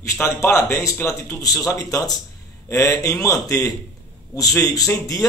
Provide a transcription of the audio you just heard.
Está de parabéns pela atitude dos seus habitantes em manter os veículos em dia.